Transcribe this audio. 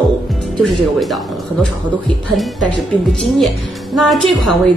就是这个味道，很多场合都可以喷，但是并不惊艳。那这款味。